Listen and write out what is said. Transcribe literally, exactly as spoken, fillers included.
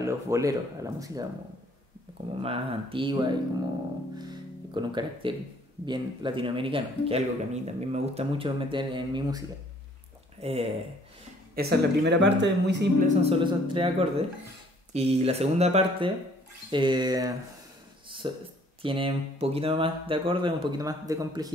Los boleros, a la música como, como más antigua y como con un carácter bien latinoamericano, que es algo que a mí también me gusta mucho meter en mi música. Eh, esa es la primera parte, es muy simple, son solo esos tres acordes. Y la segunda parte eh, so, tiene un poquito más de acordes, un poquito más de complejidad.